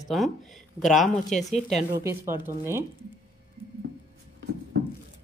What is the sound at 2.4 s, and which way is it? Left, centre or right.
Speech, centre.